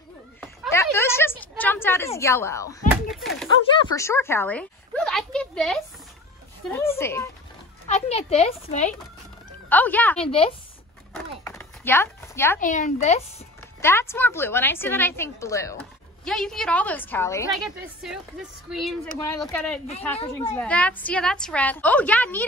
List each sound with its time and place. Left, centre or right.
0.4 s a sound: centre
2.0 s a woman's voice: centre
6.9 s speech: centre
7.9 s speech: centre
9.7 s a woman's voice: centre
10.2 s speech: centre
11.1 s chopping: centre
12.5 s speech: left
13.7 s a woman's voice: centre